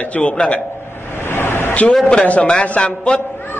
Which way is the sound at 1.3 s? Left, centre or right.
Left.